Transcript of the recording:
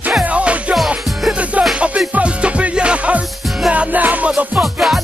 Care all y'all. Hit the dirt, I'll be first to be in a hearse. Now, now, motherfucker, I